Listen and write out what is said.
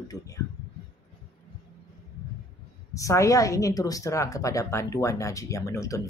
Dunia. Saya ingin terus terang kepada banduan Najib yang menonton.